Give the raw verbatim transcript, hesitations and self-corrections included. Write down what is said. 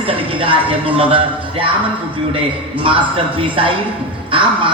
കളിക്കുക എന്നുള്ളത് രാമൻകുട്ടിയുടെ master piece ആയിരുന്നു. ആ.